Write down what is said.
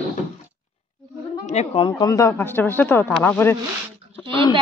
এ কম কম দাও, ফার্স্টে ফার্স্টে তো থালা পরে।